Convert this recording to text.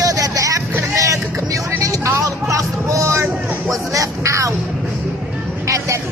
That the African American community all across the board was left out at that.